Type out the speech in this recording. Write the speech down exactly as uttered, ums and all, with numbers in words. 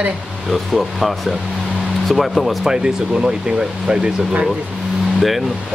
It was full of pus. Yeah. So what happened was five days ago, not eating right? Five days ago. Five days. Then.